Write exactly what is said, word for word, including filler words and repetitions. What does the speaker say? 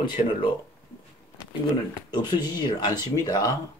채널로 이거는 없어지지를 않습니다.